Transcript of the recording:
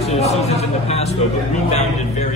Seasons in the past, though, but rebounded very.